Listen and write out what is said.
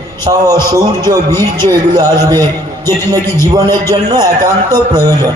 সাহস, শৌর্য, বীর্য এগুলো আসবে, যেটি নাকি জীবনের জন্য একান্ত প্রয়োজন।